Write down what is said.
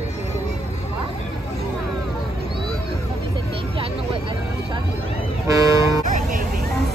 He said thank you. I don't know what you're talking about.